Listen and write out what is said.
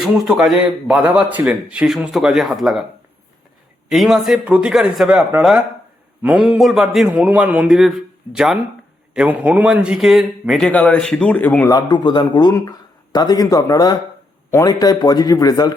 সমস্ত কাজে বাধা পাচ্ছিলেন সেই সমস্ত কাজে হাত লাগান। এই মাসে প্রতিকার হিসাবে আপনারা মঙ্গলবার দিন হনুমান মন্দিরে যান এবং হনুমানজিকে মেটে কালারের সিঁদুর এবং লাড্ডু প্রদান করুন, তাতে কিন্তু আপনারা অনেকটাই পজিটিভ রেজাল্ট।